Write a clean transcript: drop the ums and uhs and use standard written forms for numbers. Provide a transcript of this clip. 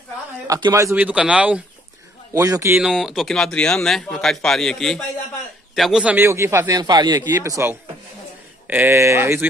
Aqui mais um vídeo do canal. Hoje tô aqui no Adriano, né? Na casa de farinha aqui. Tem alguns amigos aqui fazendo farinha aqui, pessoal. Resolvi.